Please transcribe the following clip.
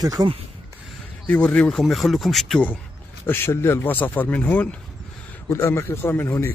لكم يوريو لكم، ما يخلوكمش تتوهوا. الشلال باسافر من هون والأماكن الأخرى من هناك.